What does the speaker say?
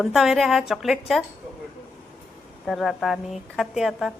कोणता रे हा चॉकलेटचा? तर आता आम्ही खाते आता.